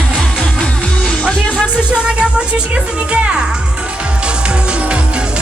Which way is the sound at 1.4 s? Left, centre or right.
Left.